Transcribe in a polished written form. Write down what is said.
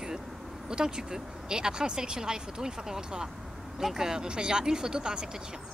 Veux, autant que tu peux. Et après, on sélectionnera les photos une fois qu'on rentrera. Donc on choisira une photo par insecte différent.